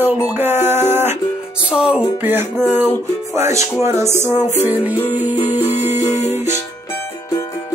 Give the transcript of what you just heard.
Lugar. Só o perdão faz coração feliz.